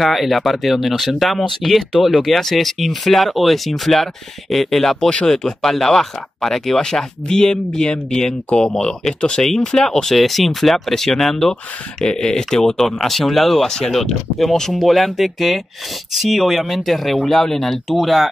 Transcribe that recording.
En la parte donde nos sentamos, y esto lo que hace es inflar o desinflar el apoyo de tu espalda baja para que vayas bien, bien, bien cómodo. Esto se infla o se desinfla presionando este botón hacia un lado o hacia el otro. Vemos un volante que sí, obviamente es regulable en altura.